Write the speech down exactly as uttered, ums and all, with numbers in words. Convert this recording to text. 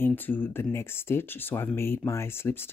Into the next stitch. So I've made my slip stitch.